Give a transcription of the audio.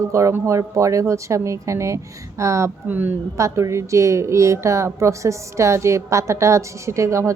গরম হওয়ার পরে হচ্ছে আমি এখানে পাতুরির যে ইয়েটা প্রসেসটা, যে পাতাটা আছে সেটা আমার।